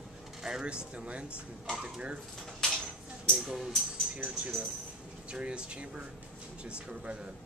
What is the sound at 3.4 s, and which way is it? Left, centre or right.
Speech, centre.